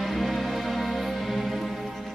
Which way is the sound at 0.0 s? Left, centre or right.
Centre.